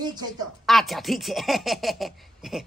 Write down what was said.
ठीक छै तो। अच्छा ठीक छै।